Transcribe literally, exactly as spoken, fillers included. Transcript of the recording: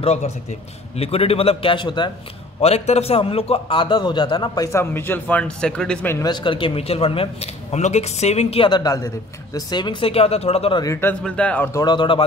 Draw कर सकते हैं। लिक्विडिटी मतलब कैश होता है। और एक तरफ से हम लोग को आदत हो जाता है ना, पैसा mutual fund securities में इन्वेस्ट करके म्यूचुअल फंड में हम लोग एक सेविंग की आदत डाल देते हैं। तो सेविंग से क्या होता है, थोड़ा थोड़ा रिटर्न्स मिलता है और थोड़ा थोड़ा बाद।